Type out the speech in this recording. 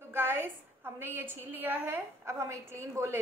तो गाइस हमने ये छील लिया है। अब हम एक क्लीन बोल ले।